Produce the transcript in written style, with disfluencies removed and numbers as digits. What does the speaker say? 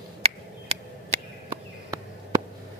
(no speech)